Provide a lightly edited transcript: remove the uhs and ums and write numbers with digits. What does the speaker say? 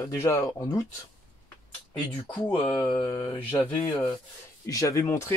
Déjà en août. Et du coup, j'avais montré.